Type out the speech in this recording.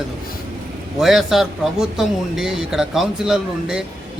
వైఎస్ఆర్ ప్రభుత్వం ఉండి ఇక్కడ కౌన్సిలర్లు ఉండి.